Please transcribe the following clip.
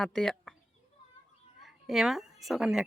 అత్తయ్య. ఏమా సుకన్య.